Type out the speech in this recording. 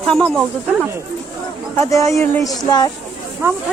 Tamam oldu değil mi? Hadi hayırlı işler. Mahmut.